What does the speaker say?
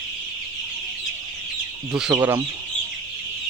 200 গ্রাম।